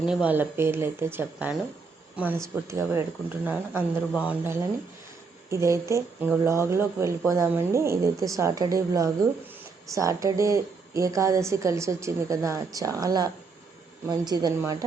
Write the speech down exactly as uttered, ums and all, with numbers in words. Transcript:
వాళ్ళ పేర్లు అయితే చెప్పాను. మనస్ఫూర్తిగా వేడుకుంటున్నాను అందరూ బాగుండాలని. ఇదైతే ఇంకా వ్లాగ్లోకి వెళ్ళిపోదామండి. ఇదైతే Saturday vlog. Saturday Ekadashi కలిసి వచ్చింది కదా, చాలా మంచిదన్నమాట.